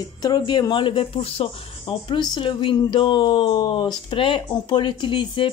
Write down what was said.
Trop bien, moi le vais pour ça. En plus, le Window Spray, on peut l'utiliser.